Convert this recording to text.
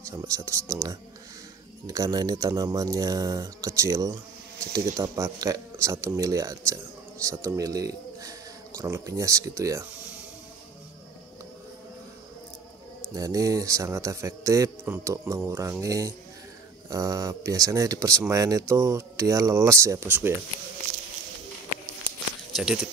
Sampai 1,5. Ini karena ini tanamannya kecil, jadi kita pakai 1 mili aja. 1 mili kurang lebihnya segitu ya. Nah, ini sangat efektif untuk mengurangi biasanya di persemaian itu dia leles ya bosku ya. Jadi.